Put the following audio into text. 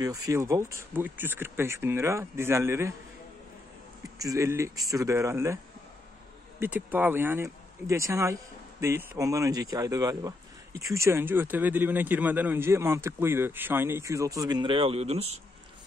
Feel Bolt. Bu 345 bin lira. Dizelleri 350 küsürdü herhalde. Bir tık pahalı yani, geçen ay değil, ondan önceki ayda galiba. 2-3 ay önce ÖTV dilimine girmeden önce mantıklıydı. Shine'ı 230 bin liraya alıyordunuz.